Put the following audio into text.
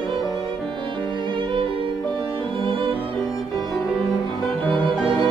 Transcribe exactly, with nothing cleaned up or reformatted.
(no speech)